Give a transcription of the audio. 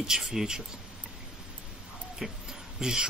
Features. Okay, which is